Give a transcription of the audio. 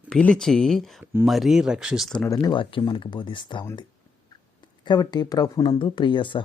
పిలిచి మరీ రక్షిస్తున్నాడని వాక్యం మనకు బోధిస్తూ ఉంది. కాబట్టి ప్రభునందు ప్రియ.